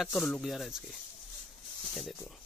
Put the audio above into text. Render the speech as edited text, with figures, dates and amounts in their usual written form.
Check करो look यार इसकी, ये देखो।